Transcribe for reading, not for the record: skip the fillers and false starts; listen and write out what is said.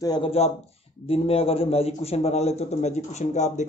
अगर जो आप दिन में अगर जो मैजिक क्वेश्चन बना लेते हो तो मैजिक क्वेश्चन का आप देख।